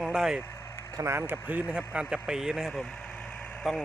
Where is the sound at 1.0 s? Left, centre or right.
Right; by 3.8 s centre.